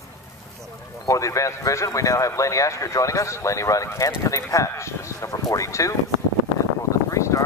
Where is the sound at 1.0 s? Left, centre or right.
Left.